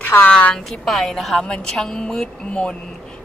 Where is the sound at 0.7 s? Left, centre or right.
Centre.